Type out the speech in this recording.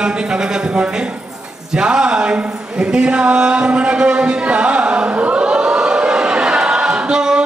కళ్ళకద్దుకోండి. Joy ఇందిరారమణ Govinda.